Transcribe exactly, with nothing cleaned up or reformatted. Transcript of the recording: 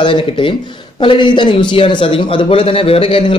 തന്നെ കിട്ടുകയും നല്ല രീതിയിൽ തന്നെ യൂസ് ചെയ്യാനും സാധിക്കും. അതുപോലെ തന്നെ വേറെ കാര്യം നിങ്ങൾ.